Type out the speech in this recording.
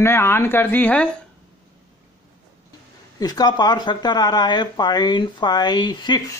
हमने ऑन कर दी है। इसका पावर फैक्टर आ रहा है 0.56।